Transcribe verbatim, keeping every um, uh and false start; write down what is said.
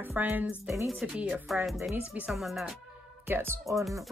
Friends, they need to be a friend. They need to be someone that gets on.